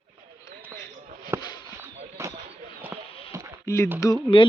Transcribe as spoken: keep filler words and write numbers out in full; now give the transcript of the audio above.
ಇಲ್ಲಿದ್ದು ಮೇಲೆ.